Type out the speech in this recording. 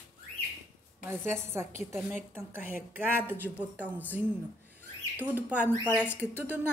Mas essas aqui também que estão carregadas de botãozinho. Tudo, me parece que tudo na